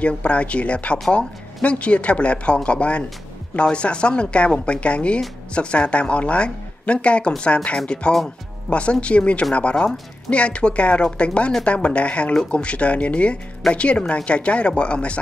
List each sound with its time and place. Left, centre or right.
0.0 s speech: left